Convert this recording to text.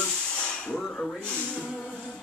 Were arranged.